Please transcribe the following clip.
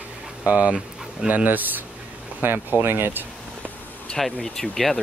And then this clamp holding it tightly together.